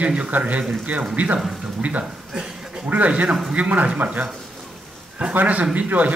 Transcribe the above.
역할을 해야 될 게 우리다 말이다. 우리다. 우리가 이제는 구경만 하지 말자. 북한에서 민주화.